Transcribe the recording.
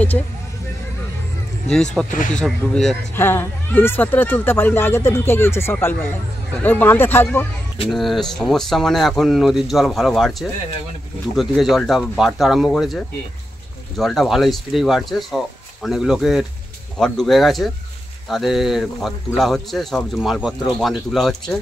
জিনিসপত্র কি সব ডুবে যাচ্ছে? হ্যাঁ, জিনিসপত্র তুলতে পারিনি, আগে তো ঢুকে গেছে সকালবেলায়, ওই বাঁধে থাকবো। মানে সমস্যা মানে এখন নদীর জল ভালো বাড়ছে, দুটো দিকে জলটা বাড়তে আরম্ভ করেছে, জলটা ভালো স্পিডেই বাড়ছে। সব অনেক লোকের ঘর ডুবে গেছে, তাদের ঘর তোলা হচ্ছে, সব মালপত্র বাঁধে তোলা হচ্ছে।